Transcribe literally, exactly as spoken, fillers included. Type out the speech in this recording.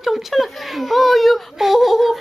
中出了，哎呦，哦。